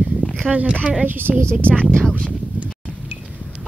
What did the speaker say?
because I can't let you see his exact house.